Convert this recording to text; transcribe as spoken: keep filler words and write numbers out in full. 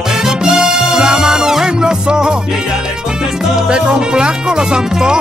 La mano en los ojos. Y ella le contestó: te complazco los antojos.